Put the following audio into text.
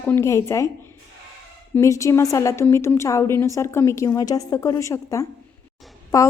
टाकून घ्यायचा आहे. मिरची मसाला तुम्ही तुमच्या आवडीनुसार कमी किंवा जास्त करू शकता. पाव.